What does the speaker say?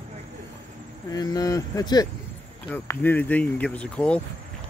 And that's it. So if you need anything, you can give us a call.